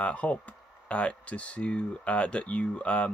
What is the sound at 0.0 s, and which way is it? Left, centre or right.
Speech, left.